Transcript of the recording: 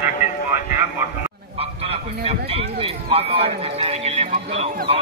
దర్శించుకోవాల్సిందిగా కోరుతున్నాం. భక్తులకు విజ్ఞప్తి, స్వామివారి దర్శనానికి వెళ్ళే భక్తులు.